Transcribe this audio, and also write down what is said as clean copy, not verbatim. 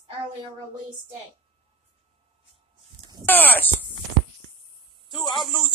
Earlier release date. Gosh! Dude, I'm losing.